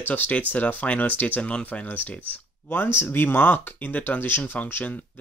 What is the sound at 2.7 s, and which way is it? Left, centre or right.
Speech, left.